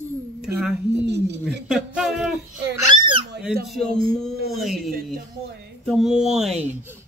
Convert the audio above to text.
Tajín. And chamoy. And chamoy. Chamoy.